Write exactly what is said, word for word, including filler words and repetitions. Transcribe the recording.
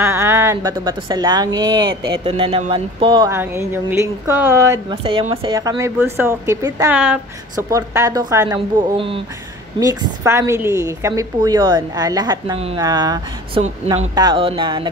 Bato-bato sa langit. Ito na naman po ang inyong lingkod. Masayang masaya kami, Bunso. Keep it up. Suportado ka ng buong mixed family. Kami po yon. Uh, lahat ng, uh, sum- ng tao na